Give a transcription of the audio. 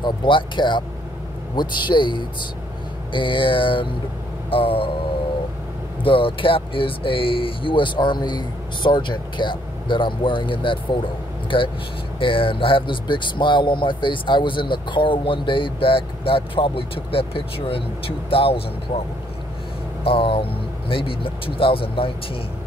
A black cap with shades, and the cap is a U.S. Army sergeant cap that I'm wearing in that photo, okay? And I have this big smile on my face. I was in the car one day back, I probably took that picture in 2000 probably, maybe 2019.